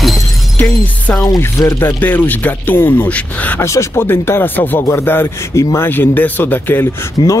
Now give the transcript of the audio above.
Quem são os verdadeiros gatunos? As pessoas podem estar a salvaguardar imagem desse ou daquele. Nós